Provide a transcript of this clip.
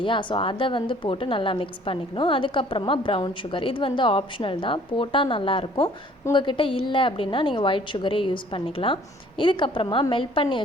இல்லையா, ஸோ அதை வந்து போட்டு நல்லா மிக்ஸ் பண்ணிக்கணும். அதுக்கப்புறமா ப்ரௌன் சுகர், இது வந்து ஆப்ஷனல் தான், போட்டால் நல்லாயிருக்கும். உங்கள்கிட்ட இல்லை அப்படின்னா நீங்கள் ஒயிட் சுகரே யூஸ் பண்ணிக்கலாம். இதுக்கப்புறமா மெல்ட் பண்ணி